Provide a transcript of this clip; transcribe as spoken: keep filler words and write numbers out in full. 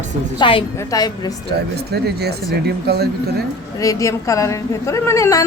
Type type bracelet. Tie bracelet, এই যে আছে রেডিয়াম কালারের ভিতরে। রেডিয়াম কালারের ভেতরে, মানে।